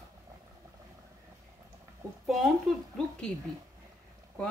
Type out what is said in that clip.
O ponto do quibe.